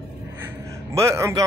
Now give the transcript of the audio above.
But I'm going.